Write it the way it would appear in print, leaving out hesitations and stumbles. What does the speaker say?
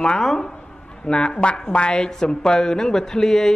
មកណាបាក់បែកសំពៅហ្នឹងវាធ្លាយ។